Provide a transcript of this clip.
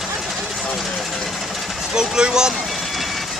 Small blue one.